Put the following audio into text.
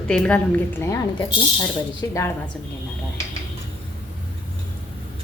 तेल घालून घेतलं आहे आणि त्यात मी हरभऱ्याची डाळ भाजून घेणार आहे.